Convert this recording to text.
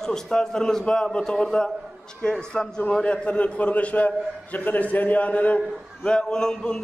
ئۇستازلىرىمىز بار، بۇ توغرىدا ئىككى ئىسلام جۇمھۇرىيەتلىرىنىڭ قۇرۇلۇش ۋە يىقىلىش جەريانىنى ۋە ئۇنىڭ.